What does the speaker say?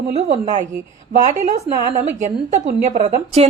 ఉన్నాయి. వాటిలో స్నానం ఎంత పుణ్యప్రదం.